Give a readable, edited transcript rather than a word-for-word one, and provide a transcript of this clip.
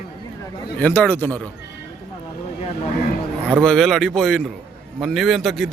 ఎంత అడుగుతున్నారు? 60,000 అడిగిపోయినరు. మరి నువ్వెంత?